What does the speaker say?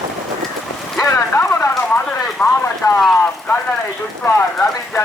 இரண்டாவதாக மதுரை மாவட்டம் கல்லணை விஸ்வா.